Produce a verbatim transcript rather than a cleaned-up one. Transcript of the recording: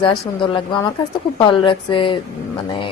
যা সুন্দর লাগবে। আমার কাছে তো খুব ভালো লাগছে মানে।